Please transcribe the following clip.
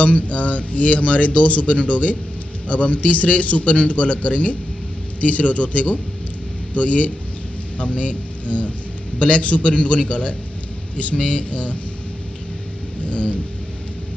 हम ये हमारे दो सुपर यूनिट हो गए। अब हम तीसरे सुपर यूनिट को अलग करेंगे, तीसरे और चौथे को। तो ये हमने black super unit को निकाला है। इसमें।